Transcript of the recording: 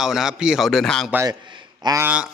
นะครับ พี่เขาเดินทางไป